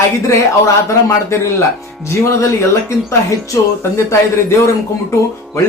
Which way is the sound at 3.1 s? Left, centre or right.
Left.